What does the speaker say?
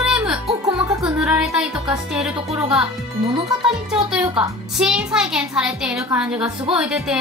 レームを細かく塗られたりとかしているところが物語調というかシーン再現されている感じがすごい出てい